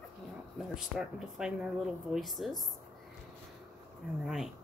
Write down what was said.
Yeah, they're starting to find their little voices. All right.